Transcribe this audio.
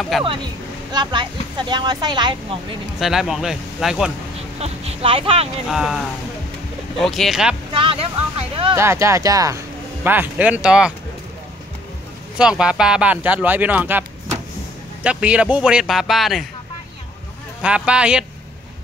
กัน อันนี้รับหลาย แสดงว่าใส่หลายหม่องเลยนี่ ใส่หลายหม่องเลย หลายคน หลายทางเลยนี่ โอเคครับ จ้า เดี๋ยวเอาไข่เด้อ จ้า จ้า จ้า ไป เดินต่อ ซองผ้าป่าบ้านจัดร้อยพี่น้องครับ จักปีละบูบ่เฮ็ดผ้าป่าเนี่ย ผ้าป่าเฮ็ด